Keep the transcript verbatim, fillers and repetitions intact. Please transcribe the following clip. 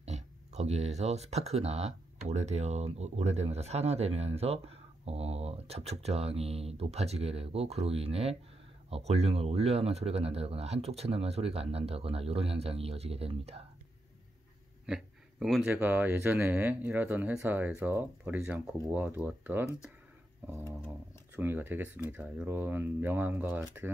예, 거기에서 스파크나 오래되어, 오래되면서 산화되면서 어, 접촉 저항이 높아지게 되고, 그로 인해 어, 볼륨을 올려야만 소리가 난다거나 한쪽 채널만 소리가 안 난다거나 이런 현상이 이어지게 됩니다. 네, 이건 제가 예전에 일하던 회사에서 버리지 않고 모아두었던 어, 종이가 되겠습니다. 이런 명함과 같은.